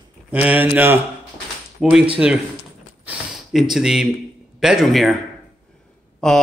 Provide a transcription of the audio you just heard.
And moving into the bedroom here.